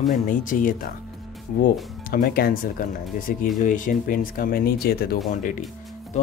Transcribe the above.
हमें नहीं चाहिए था वो हमें कैंसिल करना है। जैसे कि जो एशियन पेंट्स का हमें नहीं चाहिए था 2 क्वांटिटी, तो।